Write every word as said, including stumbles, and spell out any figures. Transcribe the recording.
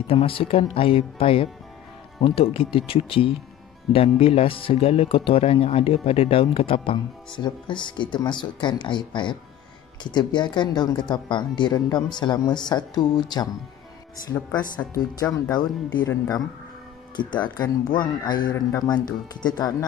Kita masukkan air paip untuk kita cuci dan bilas segala kotoran yang ada pada daun ketapang. Selepas kita masukkan air paip, kita biarkan daun ketapang direndam selama satu jam. Selepas satu jam daun direndam, kita akan buang air rendaman tu. Kita tak nak.